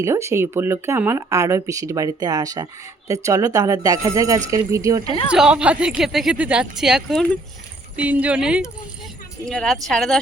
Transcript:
সেই উপলক্ষে আমার আরও পিসির বাড়িতে আসা। তো চলো তাহলে দেখা যাক আজকের ভিডিওটা। চপ হাতে খেতে খেতে যাচ্ছি এখন তিনজনে। রাত 10:30।